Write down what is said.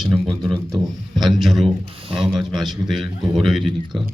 하시는 분들은 또 반주로 과음하지 마시고 내일 또 월요일이니까.